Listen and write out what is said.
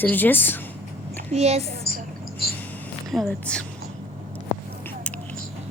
Bitireceğiz. Yes. Evet.